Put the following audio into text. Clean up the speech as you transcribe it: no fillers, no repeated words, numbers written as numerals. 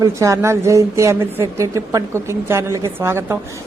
Channel Jayanthi Amit Shetty tip and cooking ఛానల్కి స్వాగతం.